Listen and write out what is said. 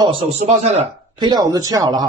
手撕包菜的配料我们都切好了哈。